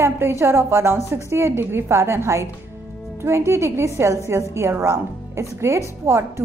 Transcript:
Temperature of around 68 degrees Fahrenheit, 20 degrees Celsius year-round. It's a great spot to